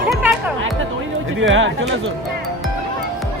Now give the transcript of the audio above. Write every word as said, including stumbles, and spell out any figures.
এদিকে, হ্যাঁ, চলে এসো।